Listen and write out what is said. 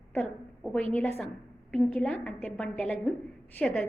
तर वहिनीला सांग, पिंकीला आणि त्या बंट्याला घेऊन शेजारच्या.